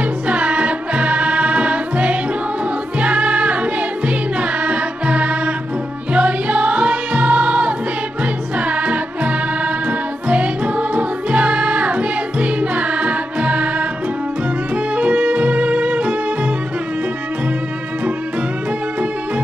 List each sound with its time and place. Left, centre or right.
0.3 s music: right
15.0 s music: right